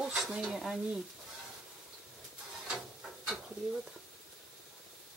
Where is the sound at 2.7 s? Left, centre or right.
Centre.